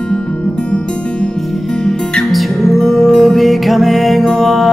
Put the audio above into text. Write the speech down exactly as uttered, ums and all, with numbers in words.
To becoming one.